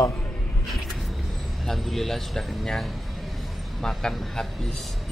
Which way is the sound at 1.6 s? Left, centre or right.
Centre.